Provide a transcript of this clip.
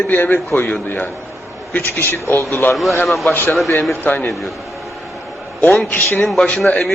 Bir emir koyuyordu yani. 3 kişi oldular mı hemen başlarına bir emir tayin ediyordu. 10 kişinin başına emir